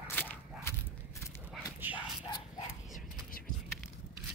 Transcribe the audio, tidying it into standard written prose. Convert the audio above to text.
He's right there, he's right there.